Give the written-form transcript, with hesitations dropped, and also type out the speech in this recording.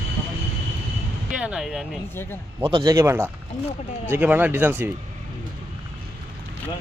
అన్న ఇవన్నీ. మొత్తం జేకే బండ, జేకే బండ డిజైన్స్ ఇవి.